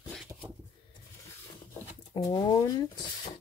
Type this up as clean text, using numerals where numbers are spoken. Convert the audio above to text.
Und